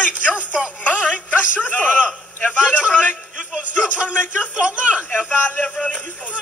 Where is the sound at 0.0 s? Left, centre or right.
Left.